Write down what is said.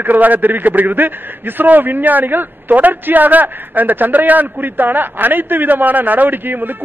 இருக்கிறதாக தெரிவிக்கப்படுகிறது. இஸ்ரோ விஞ்ஞானிகள் தொடர்ச்சியாக இந்த சந்திரயான் குறித்தான அனைத்து விதமான நடவடிக்கையும் வந்து